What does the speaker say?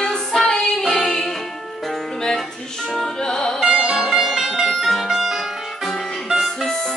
Pensar em mim, promete, jura. Se